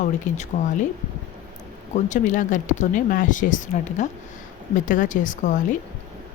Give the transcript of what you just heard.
ఉడికించుకోవాలి. కొంచెం ఇలా గట్టితోనే మ్యాష్ చేస్తున్నట్టుగా మెత్తగా చేసుకోవాలి.